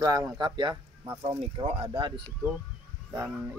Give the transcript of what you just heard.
Udah lengkap ya, makro mikro ada di situ. Dan